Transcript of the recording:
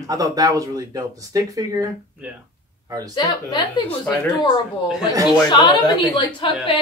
I thought that was really dope. The stick figure. Yeah. Or the stick, That thing was spider. adorable. Like, he shot him and he like tucked back.